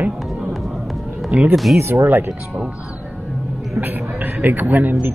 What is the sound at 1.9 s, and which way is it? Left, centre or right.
Speech, right.